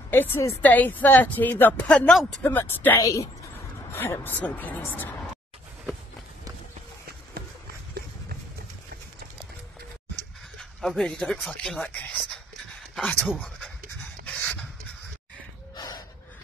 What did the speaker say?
It is day 30, the penultimate day. I am so pleased. I really don't fucking like this at all.